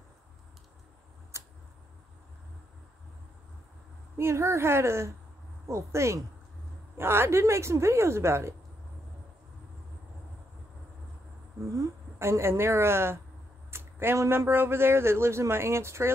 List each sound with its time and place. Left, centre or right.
1.3 s a sound: right
4.2 s a man's voice: right
11.7 s a woman's voice: right